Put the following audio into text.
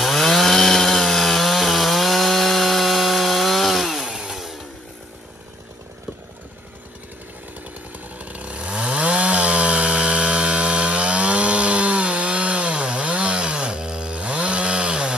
(no speech)